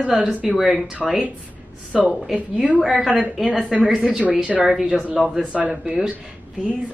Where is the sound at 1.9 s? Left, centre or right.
Centre.